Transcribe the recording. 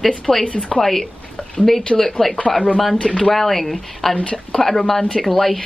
This place is quite made to look like quite a romantic dwelling and quite a romantic life.